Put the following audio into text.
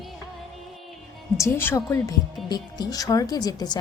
যে সকল ব্যক্তি স্বর্গে যেতে চায়।